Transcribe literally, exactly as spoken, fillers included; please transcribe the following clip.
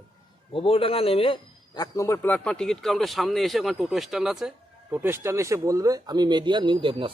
গোবরডাঙ্গা নেমে এক নম্বর platform ticket counter সামনে এসে ওখানে টোটো স্ট্যান্ড আছে, টোটো স্ট্যান্ডে এসে বলবে আমি মেদিয়া নিউ দেবনাথ।